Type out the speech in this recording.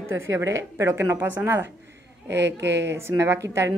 De fiebre, pero que no pasa nada, que se me va a quitar en